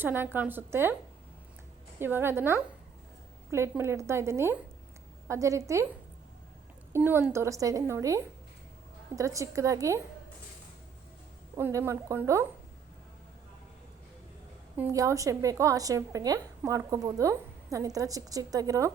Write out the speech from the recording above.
ಚೆನ್ನಾಗಿ ಕಾಣಿಸುತ್ತೆ. ಇವಾಗ ಅದನ್ನು ಪ್ಲೇಟ್ ಮೇಲೆ ಇಡ್ತಾ ಇದ್ದೀನಿ. ಅದೇ ರೀತಿ ಇನ್ನೂ ಒಂದು ತೋರಿಸ್ತಾ ಇದ್ದೀನಿ ನೋಡಿ. ಈ ಥರ ಚಿಕ್ಕದಾಗಿ ಉಂಡೆ ಮಾಡಿಕೊಂಡು ನಿಮ್ಗೆ ಯಾವ ಶೇಪ್ ಬೇಕೋ ಆ ಶೇಪಿಗೆ ಮಾಡ್ಕೋಬೋದು. ನಾನು ಈ ಥರ ಚಿಕ್ಕ ಚಿಕ್ಕದಾಗಿರೋ.